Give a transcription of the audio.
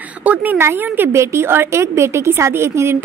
उतनी ना ही उनके बेटी और एक बेटे की शादी इतने दिन।